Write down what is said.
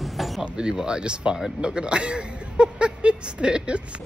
I can't believe what I just found. Not gonna. What is this?